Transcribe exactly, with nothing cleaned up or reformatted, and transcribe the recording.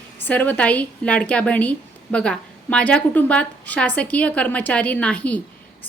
सर्व ताई, लाडक्या बहिणी, बघा, माझ्या कुटुंबात शासकीय कर्मचारी नाही.